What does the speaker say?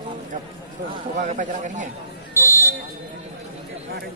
ᱜᱟᱯᱟ ᱪᱟᱞᱟᱜ ᱠᱟᱱ ᱜᱮᱭᱟ?